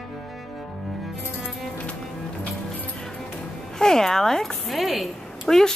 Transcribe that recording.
Hey, Alex. Hey. Will you